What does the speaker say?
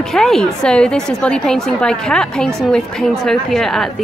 Okay, so this is Body Painting by Cat, painting with Paintopia at the